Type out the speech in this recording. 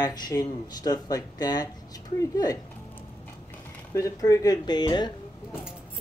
Action and stuff like that. It's pretty good. It was a pretty good beta.